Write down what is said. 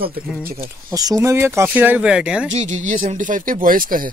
साल तक के बच्चे का। और शू में भी काफ़ी सारी वैरायटी है। जी जी, ये 75 के बॉयज़ का है।